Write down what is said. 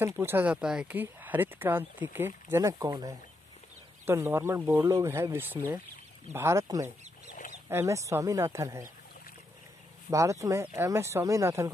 पूछा जाता है कि हरित क्रांति के जनक कौन है? तो नॉर्मन बोरलॉग है विश्व में। भारत में MS Swaminathan है। भारत में MS Swaminathan.